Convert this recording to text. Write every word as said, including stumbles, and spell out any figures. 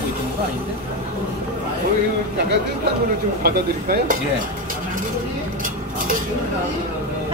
있던 건 아닌데? 어, 이거 약간 뜨뜻한 거를 좀 받아드릴까요? 예.